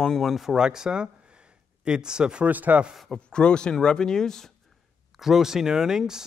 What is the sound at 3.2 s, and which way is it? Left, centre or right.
Speech, centre.